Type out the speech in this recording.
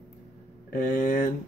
And